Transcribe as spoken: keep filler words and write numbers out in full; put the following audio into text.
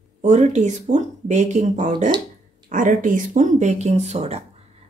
ஒரு teaspoon baking powder, அரை teaspoon baking soda.